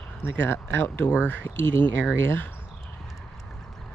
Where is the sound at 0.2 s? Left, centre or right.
Left.